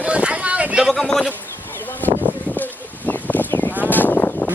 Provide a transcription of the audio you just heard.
இந்த பக்கம் கொஞ்சம்.